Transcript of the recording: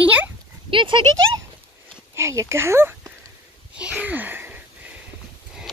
Again? You want to tug again? There you go. Yeah.